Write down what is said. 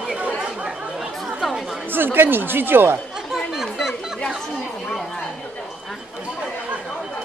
知道吗？是跟你去救啊？那你这要吸引什么人啊？啊？